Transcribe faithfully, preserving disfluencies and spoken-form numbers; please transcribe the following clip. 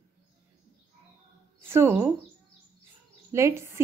So let's see.